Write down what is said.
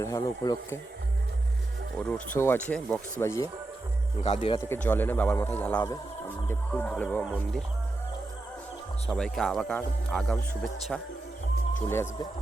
ঢালানো উপলক্ষে ও road show আছে, box বাজিয়ে গাদুরা থেকে জল এনে বাবার মাথায় ঢালা হবে। রামদেবপুর ভোলে বাবা মন্দির। সবাইকে আগাম শুভেচ্ছা, চলে আসবে।